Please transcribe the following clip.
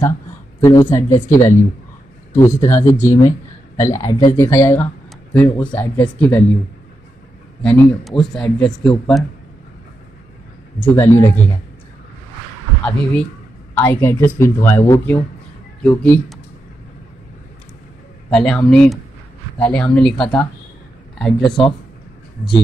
था, फिर उस एड्रेस की वैल्यू। तो उसी तरह से जे में पहले एड्रेस देखा जाएगा, फिर उस एड्रेस की वैल्यू, यानी उस एड्रेस के ऊपर जो वैल्यू रखी है। अभी भी आई का एड्रेस प्रिंट हुआ है, वो क्यों? क्योंकि पहले हमने लिखा था एड्रेस ऑफ जे।